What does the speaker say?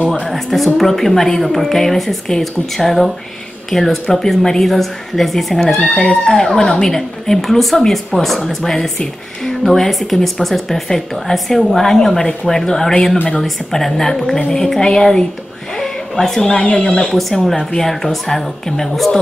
Hasta su propio marido, porque hay veces que he escuchado que los propios maridos les dicen a las mujeres, ah, bueno, mira, incluso mi esposo, les voy a decir, no voy a decir que mi esposo es perfecto. Hace un año me recuerdo, ahora ya no me lo dice para nada porque le dejé calladito. Hace un año yo me puse un labial rosado que me gustó.